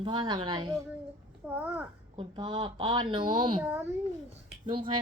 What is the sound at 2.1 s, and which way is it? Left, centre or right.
Speech, centre.